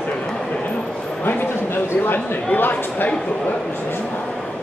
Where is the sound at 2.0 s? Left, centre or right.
Left.